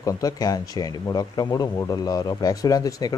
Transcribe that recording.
కొంత క్యాన్ చేయండి. 3 1 3, 3 6. అప్పుడు ఎక్స్ ఎంత వచ్చింది ఇక్కడ?